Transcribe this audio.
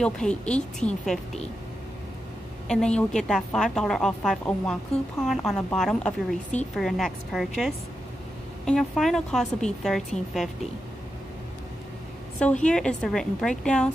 You'll pay $18.50. And then you'll get that $5 off 501 coupon on the bottom of your receipt for your next purchase. And your final cost will be $13.50. So here is the written breakdown.